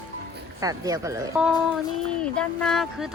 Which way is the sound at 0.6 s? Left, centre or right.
Centre.